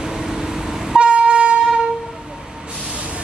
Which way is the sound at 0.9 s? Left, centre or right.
Right.